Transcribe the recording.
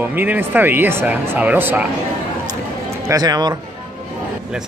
Miren esta belleza, sabrosa. Gracias, mi amor.